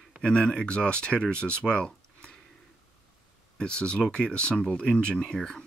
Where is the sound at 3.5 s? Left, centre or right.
Centre.